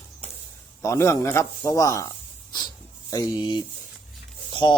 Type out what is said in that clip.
ต่อเนื่องนะครับ เพราะว่า ไอ้ ท่อ